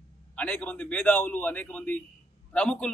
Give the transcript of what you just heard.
అనేక మంది మేధావులు, అనేక మంది ప్రముఖులు.